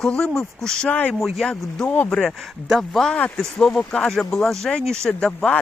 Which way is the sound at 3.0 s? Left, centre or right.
Left.